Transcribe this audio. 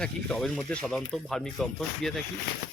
থাকি টবের মধ্যে সাধারণত ভার্মি কম্পোস্ট দিয়ে থাকি।